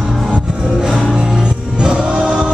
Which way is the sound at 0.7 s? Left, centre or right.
Centre.